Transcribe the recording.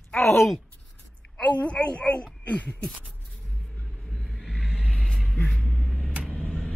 Oh! Oh, oh, oh!